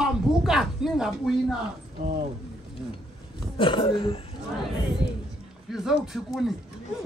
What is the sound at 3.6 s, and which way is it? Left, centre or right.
Speech, centre.